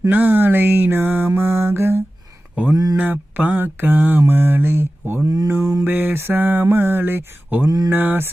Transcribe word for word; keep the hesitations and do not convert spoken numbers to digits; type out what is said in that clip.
நாளை நாமாக ஒன்ன பார்க்காமலே ஒன்னும் பேசாமலே ஒன்னா.